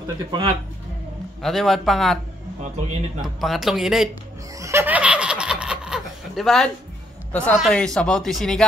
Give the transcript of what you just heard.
Ito pangat. Ate, what pangat? Pangatlong init na. Pangatlong init. Di ba? Tapos atoy sabaw ti sinigang.